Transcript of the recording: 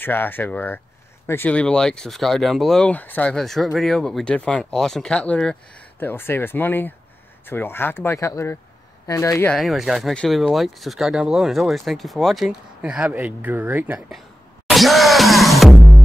Trash everywhere. Make sure you leave a like, subscribe down below. Sorry for the short video, but we did find awesome cat litter that will save us money, so we don't have to buy cat litter. And yeah, anyways, guys, make sure you leave a like, subscribe down below, and as always, thank you for watching, and have a great night. Yeah!